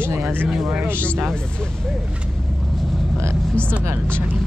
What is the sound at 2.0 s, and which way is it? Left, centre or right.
Speech, right.